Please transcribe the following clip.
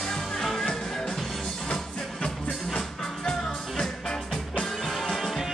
Don't you knock my love.